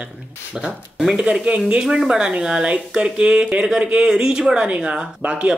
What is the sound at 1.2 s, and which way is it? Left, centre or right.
Speech, centre.